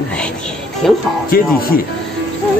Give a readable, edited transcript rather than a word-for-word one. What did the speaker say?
哎，挺好，接地气。